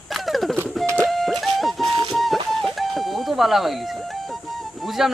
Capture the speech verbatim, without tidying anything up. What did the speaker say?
বউ তো বালা পাইলিছ, বুঝলাম।